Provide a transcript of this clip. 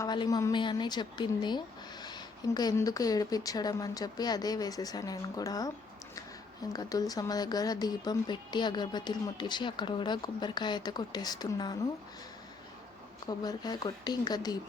కావాలి మమ్మీ అని చెప్పింది. ఇంకా ఎందుకు ఏడిపించడం అని చెప్పి అదే వేసేసాను నేను కూడా. ఇంకా తులసమ్మ దగ్గర దీపం పెట్టి అగరబత్తీలు ముట్టించి అక్కడ కూడా కొబ్బరికాయ అయితే కొట్టేస్తున్నాను. కొబ్బరికాయ కొట్టి ఇంకా దీపం.